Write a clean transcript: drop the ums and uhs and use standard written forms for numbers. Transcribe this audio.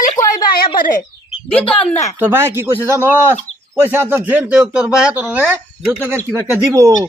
কইবা এবারে দিতাম না। তোর ভাই কি কইছে জানস? পয়সা তো জেন তোর ভাই তোর যৌতুকের কিবা একটা দিব।